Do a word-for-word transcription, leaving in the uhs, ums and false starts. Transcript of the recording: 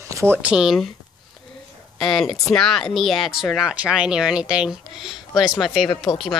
fourteen. And it's not an E X or not shiny or anything, but it's my favorite Pokemon.